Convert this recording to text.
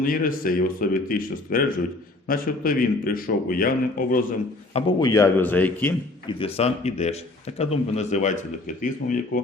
Єресею особі тих, що стверджують, начебто він прийшов уявним образом або в уяві, за яким і ти сам ідеш. Така думка називається докетизмом, яку